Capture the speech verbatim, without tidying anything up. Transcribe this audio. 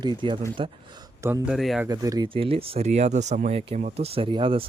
ರೀತಿಯಾದಂಥ ತೊಂದರೆಯಾಗದ ರೀತಿಯಲ್ಲಿ ಸರಿಯಾದ ಸಮಯಕ್ಕೆ ಮತ್ತು ಸರಿಯಾದ.